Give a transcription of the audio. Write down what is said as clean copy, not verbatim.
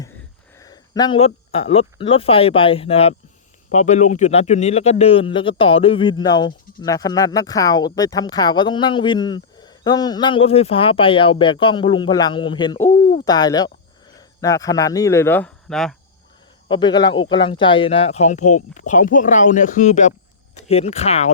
นั่งรถไฟไปนะครับ พอไปลงจุดนั้นจุดนี้แล้วก็เดินแล้วก็ต่อด้วยวินเอานะขนาดนักข่าวไปทำข่าวก็ต้องนั่งวิน ต้องนั่งรถไฟฟ้าไปเอาแบกกล้องพะรุงพะรังผมเห็นอู้ตายแล้ว นะขนาดนี้เลยเหรอนะ ก็เป็นกำลังอกกำลังใจนะของผมของพวกเราเนี่ยคือแบบเห็นข่าว